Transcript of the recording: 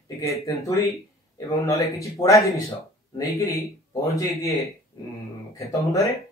ଟିକେ ତେନ୍ତୁଳି ଏବଂ ନହେଲେ କିଛି ପୋଡ଼ା ଜିନିଷ ନେଇକିରି ପହଞ୍ଚେଇ ଦିଏ କ୍ଷେତ ମୁଣ୍ଡରେ।